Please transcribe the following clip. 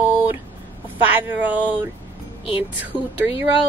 A 5-year-old, and 2 3-year-olds.